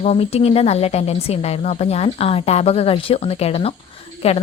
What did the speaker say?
വോമിറ്റിങ്ങിൻ്റെ നല്ല ടെൻഡൻസി ഉണ്ടായിരുന്നു. അപ്പോൾ ഞാൻ ടാബൊക്കെ കഴിച്ച് ഒന്ന് കിടന്നു.